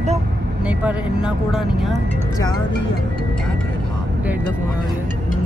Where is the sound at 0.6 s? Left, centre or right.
Centre.